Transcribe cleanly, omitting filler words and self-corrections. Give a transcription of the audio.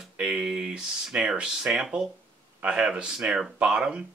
A snare sample. I have a snare bottom.